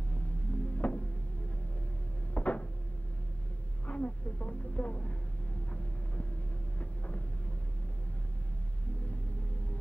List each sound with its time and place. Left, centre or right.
0.1 s music: left
2.3 s cupboard open or close: left
3.8 s a sound: left
6.8 s hum: left